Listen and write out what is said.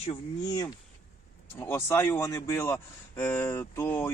Ні оса його не била, то.